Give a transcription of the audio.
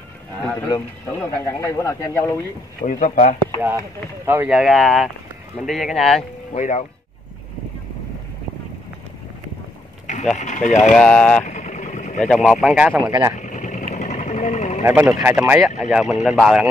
À, tưởng đâu gần gần đây bữa nào cho em giao lưu với. Có YouTube hả? Dạ. Thôi bây giờ mình đi cả nhà ơi. Quay đâu? Rồi, bây giờ vợ chồng một bán cá xong rồi cả nhà. Đây bán được 200 mấy á, giờ mình lên bờ.